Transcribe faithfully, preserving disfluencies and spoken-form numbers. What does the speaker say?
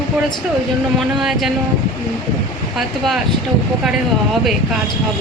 করেছে, ওই জন্য মনে হয় যেন হয়তো বা সেটা উপকারে হবে, কাজ হবে।